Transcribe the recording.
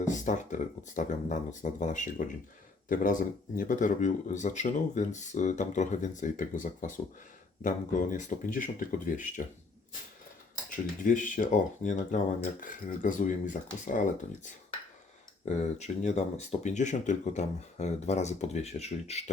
Starter odstawiam na noc na 12 godzin. Tym razem nie będę robił zaczynu, więc dam trochę więcej tego zakwasu. Dam go nie 150, tylko 200. Czyli 200, o, nie nagrałem, jak gazuje mi zakwas, ale to nic. Czyli nie dam 150, tylko dam dwa razy po 200, czyli